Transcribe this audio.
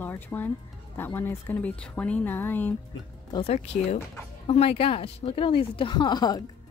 Large one. That one is going to be 29. Those are cute. Oh my gosh, look at all these dogs.